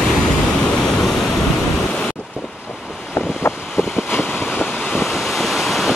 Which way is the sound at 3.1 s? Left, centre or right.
Left.